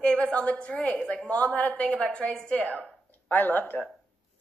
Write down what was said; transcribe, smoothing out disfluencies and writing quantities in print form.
Gave us on the trays. Like, Mom had a thing about trays too. I loved it.